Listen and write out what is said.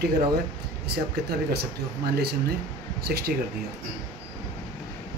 करा हुआ है, इसे आप कितना भी कर सकते हो। मान लीजिए हमने 60 कर दिया।